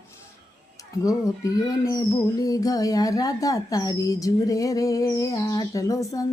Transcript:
ગોપીઓને ભૂલી ગયા રાધા તારી ઝૂરે રે, આટલો.